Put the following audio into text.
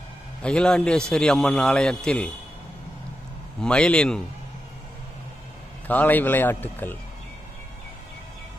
அகிலாண்டேஸ்வரி அம்மன் ஆலயத்தில் மயிலின் காலை விளையாட்டுக்கள்.